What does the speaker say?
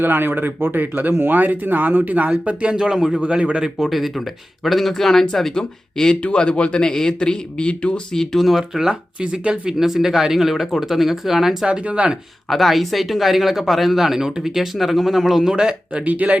ാണ് ഇവിടെ റിപ്പോർട്ട് ചെയ്തിട്ടുള്ളത്. 3445ഓളം ഒഴിവുകൾ ഇവിടെ റിപ്പോർട്ട് ചെയ്തിട്ടുണ്ട്. ഇവിടെ നിങ്ങൾക്ക് കാണാൻ സാധിക്കും A2, അതുപോലെ തന്നെ A3, B2, C2 എന്ന് പറഞ്ഞിട്ടുള്ള ഫിസിക്കൽ ഫിറ്റ്നസിന്റെ കാര്യങ്ങൾ ഇവിടെ കൊടുത്താൽ നിങ്ങൾക്ക് കാണാൻ സാധിക്കുന്നതാണ്. അത് ഐസൈറ്റും കാര്യങ്ങളൊക്കെ പറയുന്നതാണ്. നോട്ടിഫിക്കേഷൻ ഇറങ്ങുമ്പോൾ നമ്മൾ ഒന്നുകൂടെ ഡീറ്റെയിൽ ആയിട്ട്.